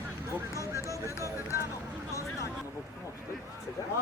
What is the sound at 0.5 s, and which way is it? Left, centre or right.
Vehicle, left.